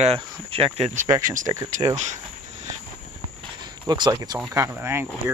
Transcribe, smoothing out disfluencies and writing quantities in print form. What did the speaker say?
A ejected inspection sticker too. Looks like it's on kind of an angle here.